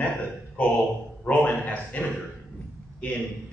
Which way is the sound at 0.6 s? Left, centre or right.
Left.